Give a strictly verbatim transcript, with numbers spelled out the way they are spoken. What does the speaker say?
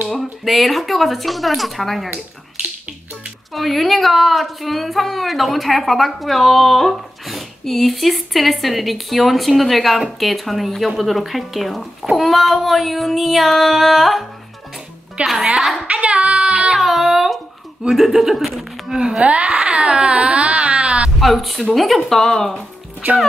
내일 학교 가서 친구들한테 자랑해야겠다. 어, 윤희가 준 선물 너무 잘 받았고요. 이 입시 스트레스를 이 귀여운 친구들과 함께 저는 이겨보도록 할게요. 고마워, 윤희야. 그러면 안녕. 안녕. 우드드드드. 아, 이거 진짜 너무 귀엽다.